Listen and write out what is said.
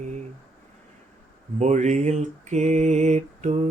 മൊഴിയിൽ കേട്ടു.